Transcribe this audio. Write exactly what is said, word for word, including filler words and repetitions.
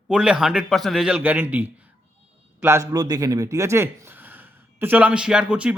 পড়লে hundred percent result guarantee. ক্লাসগুলো দেখে নেবে, ঠিক আছে? তো চলো, আমি শেয়ার করছি।